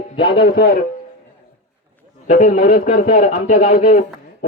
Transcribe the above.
Jadhav sir, तसेच Morajkar sir, आमच्या गावचे.